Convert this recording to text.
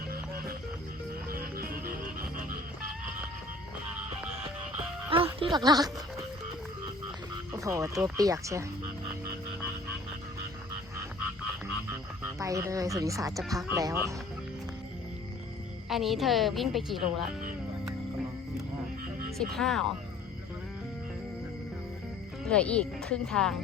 อ้าวที่หลักๆ โอ้โห ตัวเปียกเชียว ไปเลยสุนิสาจะพักแล้ว อันนี้เธอวิ่งไปกี่โลละ กำลัง15 15หรอ เหลืออีกครึ่งทาง